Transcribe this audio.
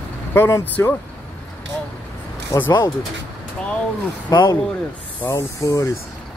Qual é o nome do senhor? Paulo. Oswaldo? Paulo Flores. Paulo Flores.